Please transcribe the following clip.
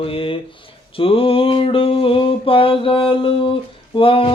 చూడు పగలు.